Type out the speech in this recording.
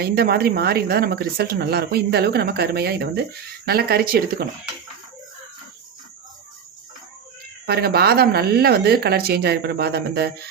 இந்த மாதிரி மாறி இருந்தால் நமக்கு ரிசல்ட் நல்லாயிருக்கும். இந்த அளவுக்கு நம்ம கருமையாக இதை வந்து நல்லா கரிச்சு எடுத்துக்கணும். பாருங்கள், பாதாம் நல்லா வந்து கலர் சேஞ்ச் ஆகிருக்கிற பாதாம் இந்த.